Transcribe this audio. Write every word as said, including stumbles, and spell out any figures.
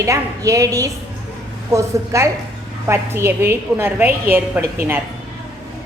Aedes கொசுக்கள் பற்றிய விழிப்புணர்வை ஏற்படுத்தினர்.